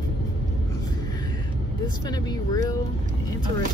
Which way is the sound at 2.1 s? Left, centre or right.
Centre.